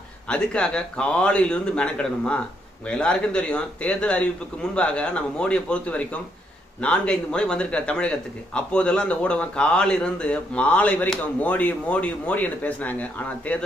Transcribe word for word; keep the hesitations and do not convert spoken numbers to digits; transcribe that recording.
அதுக்காக காலையிலிருந்து மெனக்கிடணுமா? உங்க எல்லாருக்கும் தெரியும், தேர்தல் அறிவிப்புக்கு முன்பாக நம்ம மோடியை பொறுத்த வரைக்கும் நான்கைந்து முறை வந்திருக்கார் தமிழகத்துக்கு. அப்போதெல்லாம் அந்த ஊடகம் காலையிலிருந்து மாலை வரைக்கும் மோடி மோடி மோடி என்று பேசினாங்க. ஆனால் தேர்தல்